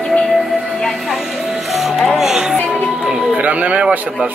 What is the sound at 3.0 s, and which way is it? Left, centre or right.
Speech, centre.